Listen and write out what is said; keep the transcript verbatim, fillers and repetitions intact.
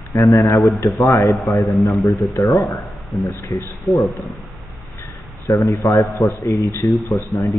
And then I would divide by the number that there are, in this case four of them. seventy-five plus eighty-two plus ninety.